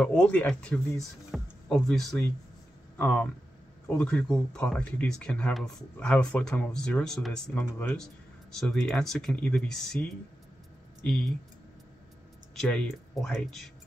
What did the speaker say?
All the activities, obviously, all the critical path activities can have a float time of 0, so there's none of those. So the answer can either be C, E, J, or H.